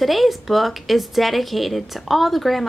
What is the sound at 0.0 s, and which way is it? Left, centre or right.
Speech, centre.